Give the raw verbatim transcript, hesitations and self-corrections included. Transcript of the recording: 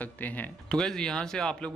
सकते हैं। तो गाइस यहाँ से आप लोगों।